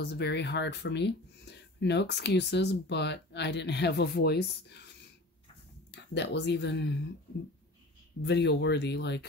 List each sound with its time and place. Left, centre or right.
0.0 s speech: left
5.9 s speech: left
8.2 s speech: left